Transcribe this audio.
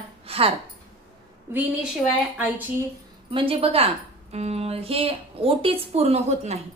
हार. विणीशिवाय आईची म्हणजे बघा, हे ओटीच पूर्ण होत नाही.